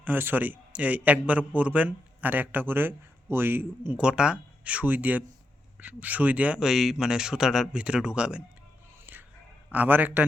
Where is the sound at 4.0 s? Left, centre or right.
Centre.